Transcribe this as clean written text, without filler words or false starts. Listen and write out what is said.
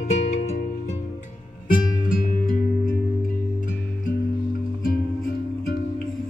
(no speech)